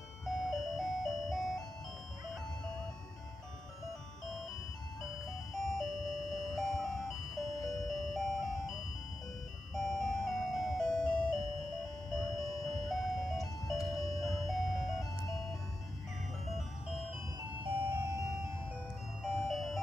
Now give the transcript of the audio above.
(no speech)